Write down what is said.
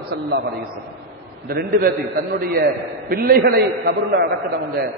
ஸல்லல்லாஹு அலைஹி வஸல்லம். இந்த ரெண்டு பேர்த்தையும் தன்னுடைய பிள்ளைகளை கபர்ல அடக்கிறவங்க.